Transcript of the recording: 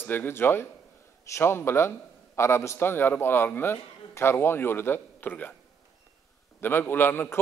Joy Shom bilan Arabiston yarim orolini karvon yo'lida turgan. Demak, ularni.